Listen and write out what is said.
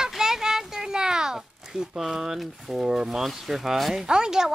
Black Panther now. A coupon for Monster High. I only get